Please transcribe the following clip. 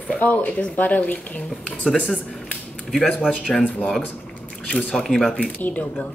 Oh, it is butter leaking. So this is, if you guys watch Jen's vlogs, she was talking about the Edoughble.